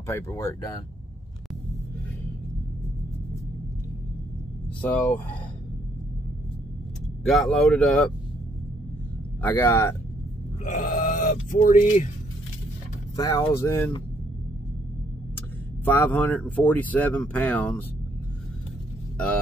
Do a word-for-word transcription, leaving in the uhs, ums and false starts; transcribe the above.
Paperwork done. So, got loaded up. I got uh, forty thousand five hundred forty-seven pounds.